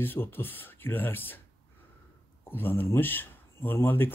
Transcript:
130 kHz kullanılmış. Normalde.